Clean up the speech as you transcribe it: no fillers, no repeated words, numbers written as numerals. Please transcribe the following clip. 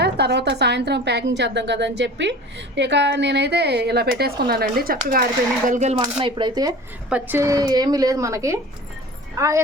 తర్వాత సాయంత్రం ప్యాకింగ్ చేద్దాం కదా అని చెప్పి ఇక నేనైతే ఇలా పెట్టేసుకున్నానండి. చక్కగా ఆరిపోయింది, గలిగలు మంటున్నా. ఇప్పుడైతే పచ్చి ఏమీ లేదు మనకి.